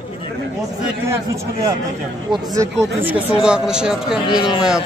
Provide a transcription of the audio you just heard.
32 33 qilyapti ekan. 32 33 ga savdo qilishyapti ekan, berilmayapti.